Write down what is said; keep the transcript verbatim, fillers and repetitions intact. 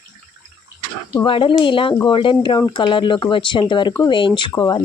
వడలు ఇలా golden brown కలర్లోకి వచ్చేంత వరకు వేయించుకోవాలి.